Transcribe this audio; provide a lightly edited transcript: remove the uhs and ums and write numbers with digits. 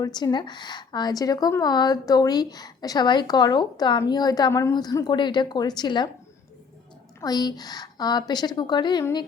করছি না। যেরকম তৈরি সবাই করো, তো আমি হয়তো আমার মতন করে এটা করছিলাম। ওই প্রেশার কুকারে এমনি।